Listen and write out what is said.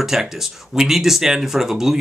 Protect us. We need to stand in front of a blue